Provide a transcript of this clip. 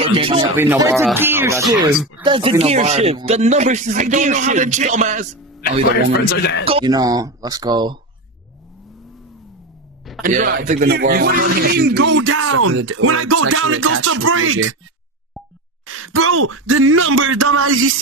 I'll be Nobara. That's a gear shift. That's a gear shift. The numbers is a gear shift, dumbass. I'll be the woman. You know, let's go. Yeah, I think the Nobara. What do you mean go down? When I go down, it goes to break. Bro, the number, dumbass. You